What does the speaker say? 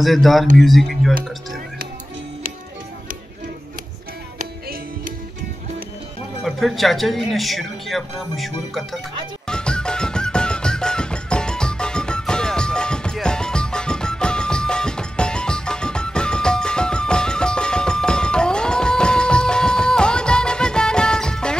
मज़ेदार music enjoy करते हुए। और फिर चाचा जी ने शुरू किया अपना मशहूर कथक।